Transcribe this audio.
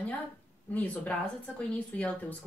Niz obrazaca koji nisu, jel te, u